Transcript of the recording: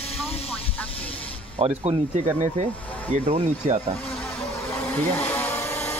और इसको नीचे करने से ये ड्रोन नीचे आता है, ठीक है।